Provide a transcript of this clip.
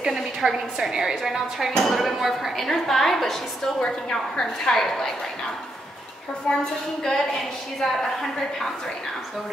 Going to be targeting certain areas. Right now it's targeting a little bit more of her inner thigh, but she's still working out her entire leg right now. Her form's looking good and she's at 100 pounds right now.